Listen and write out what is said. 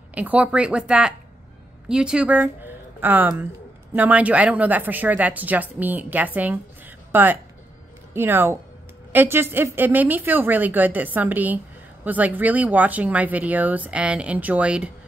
incorporate with that YouTuber. Now, mind you, I don't know that for sure. That's just me guessing. But, you know, it made me feel really good that somebody was like really watching my videos and enjoyed